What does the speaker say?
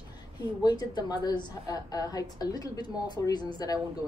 He weighted the mother's height a little bit more for reasons that I won't go